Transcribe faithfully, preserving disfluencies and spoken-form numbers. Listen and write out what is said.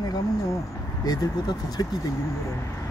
가면요, 애들보다 더 잘 뛰댕기는 거예요.